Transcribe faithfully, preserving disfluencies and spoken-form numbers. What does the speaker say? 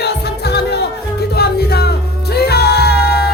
삼창하며 기도합니다. 주여!